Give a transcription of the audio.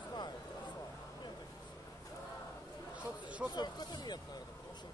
Знаю, не знаю. Мент якийсь. Що це? Какой-то мент, наверное, потому что.